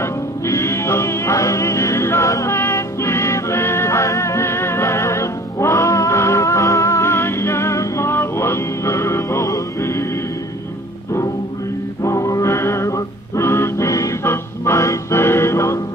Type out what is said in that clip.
Jesus has given, freely has given, wonderful peace, wonderful peace. Glory forever to Jesus, my Savior.